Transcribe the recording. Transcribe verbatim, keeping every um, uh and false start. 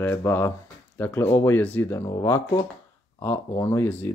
Treba. Dakle, ovo je zidano ovako, a ono je zidano.